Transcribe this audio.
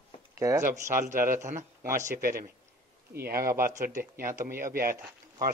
क्या? जब साल डाला था ना, वहाँ से पहले में। यहाँ का बात छोड़ दे, यहाँ तो मैं अभी आया था।